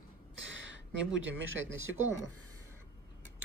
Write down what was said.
Не будем мешать насекомому.